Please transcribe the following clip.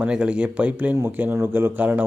ಮನೆಗಳಿಗೆ ಪೈಪ್ಲೈನ್ ಮುಖೇನ ನುಗ್ಗಲು ಕಾರಣ.